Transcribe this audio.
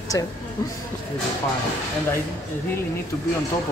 Too. It's fine. And I really need to be on top.